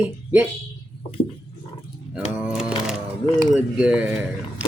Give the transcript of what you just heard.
Yes. Oh, good girl.